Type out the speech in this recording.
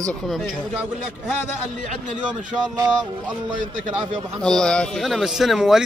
إيه، ورجع أقول لك هذا اللي عندنا اليوم ان شاء الله، والله يعطيك العافية أبو حمزة. الله يعافيك. غنم السنة مواليد.